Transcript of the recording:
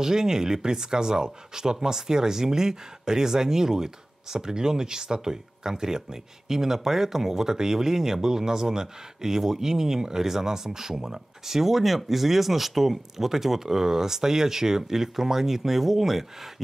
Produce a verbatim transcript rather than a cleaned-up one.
Или предсказал, что атмосфера Земли резонирует с определенной частотой конкретной. Именно поэтому вот это явление было названо его именем резонансом Шумана. Сегодня известно, что вот эти вот э, стоячие электромагнитные волны